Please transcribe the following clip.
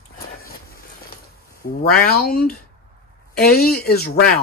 Round. A is round.